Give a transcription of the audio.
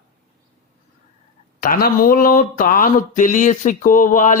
తన మూలం తాను తెలియసుకోవాలి.